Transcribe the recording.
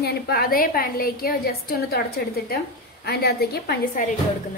ഞാനിപ്പോൾ അതേ പാനിലേക്ക് ജസ്റ്റ് ഒന്ന് തുടച്ചെടുത്തിട്ട് അതിന്റെ അകത്തേക്ക് പഞ്ചസാര ഇട്ട് കൊടുക്കുന്നത്.